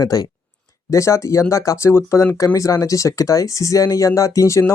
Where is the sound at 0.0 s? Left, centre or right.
Left.